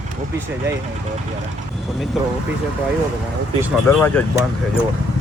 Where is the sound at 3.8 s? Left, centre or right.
Centre.